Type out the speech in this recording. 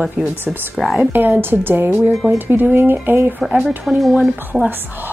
If you would subscribe. And today we are going to be doing a Forever 21 plus.